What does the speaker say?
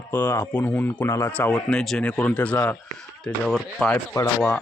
आपण होऊन कुणाला चावत नाही, जेणेकरून त्याच्यावर पाय पडावा.